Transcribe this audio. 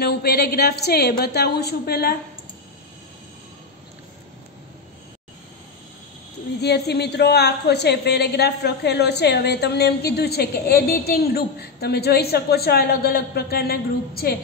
હું પેરેગ્રાફ છે એ બતાવું છું પહેલાં. વિદ્યાર્થી મિત્રો, આખો છે પેરેગ્રાફ લખેલો છે. હવે તમને એમ કીધું છે કે એડિટિંગ ગ્રુપ, તમે જોઈ શકો છો અલગ અલગ પ્રકારના ગ્રુપ છે.